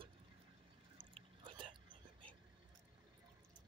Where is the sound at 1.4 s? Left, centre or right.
Centre.